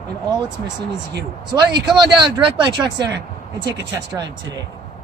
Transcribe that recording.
And all it's missing is you. So why don't you come on down to DirectBuy Truck Center and take a test drive today.